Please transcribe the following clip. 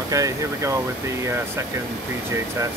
Okay, here we go with the second PGA test.